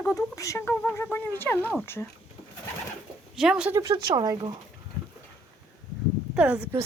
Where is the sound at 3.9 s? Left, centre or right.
Right.